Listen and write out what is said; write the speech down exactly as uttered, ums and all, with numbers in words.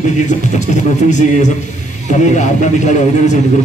देखिन्छ, पुगिसकेका छन्। पुगेका हात बाँध्ने खेलाडी होइन रहेछ भन्ने कुरो।